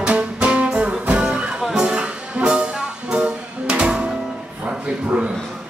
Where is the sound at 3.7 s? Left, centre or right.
Right.